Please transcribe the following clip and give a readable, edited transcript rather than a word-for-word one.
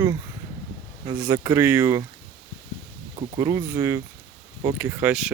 Закрию кукурудзою, поки хай ще.